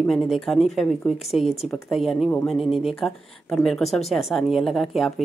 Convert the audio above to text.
मैंने देखा नहीं फेविक्विक से ये चिपकता या नहीं, वो मैंने नहीं देखा, पर मेरे को सबसे आसान ये लगा कि आप